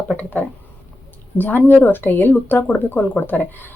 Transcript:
ಪಟ್ಟಿರ್ತಾರೆ. ಜಾನ್ವಿಯವರು ಅಷ್ಟೇ, ಎಲ್ಲಿ ಉತ್ತರ ಕೊಡಬೇಕು ಅಲ್ಲಿ ಕೊಡ್ತಾರೆ.